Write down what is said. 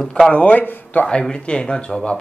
ભૂતકાળ હોય તો આવી રીતે એનો જવાબ.